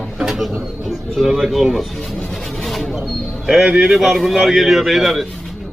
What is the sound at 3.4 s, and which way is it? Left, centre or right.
A man's voice, centre.